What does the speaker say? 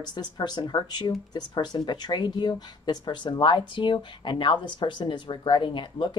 This person hurt you, this person betrayed you, this person lied to you, and now this person is regretting it. Look